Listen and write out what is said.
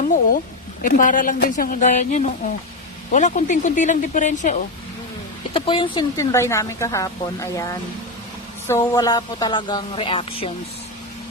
Mo, oh. Eh, para lang din siyang kagaya niya, no? Oh. Wala, kunting-kunti lang diferensya, oh. Ito po yung sintinray namin kahapon. Ayan. So, wala po talagang reactions.